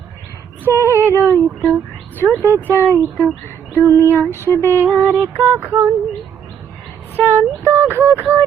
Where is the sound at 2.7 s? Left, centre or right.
Left.